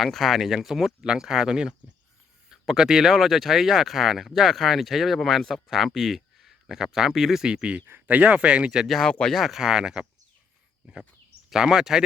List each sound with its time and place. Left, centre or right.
0.0 s speech: centre
8.0 s speech: right
9.0 s speech: centre
9.3 s speech: centre
11.5 s speech: centre